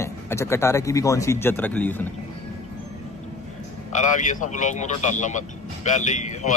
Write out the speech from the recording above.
अच्छा, कटारा की भी कौन सी इज्जत रख ली उसने। अरे अब ये सब व्लॉग में तो डालना मत, पहले ही।